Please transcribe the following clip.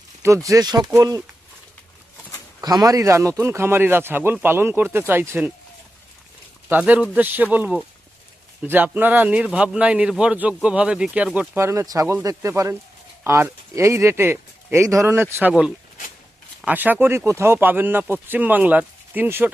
তো যে সকল খামারিরা, নতুন খামারিরা ছাগল পালন করতে চাইছেন, তাদের উদ্দেশ্যে বলবো যে আপনারা নির্ভাবনায় নির্ভরযোগ্যভাবে বিকেআর গোট ফার্মের ছাগল দেখতে পারেন। আর এই রেটে এই ধরনের ছাগল আশা করি কোথাও পাবেন না। পশ্চিমবাংলার 300।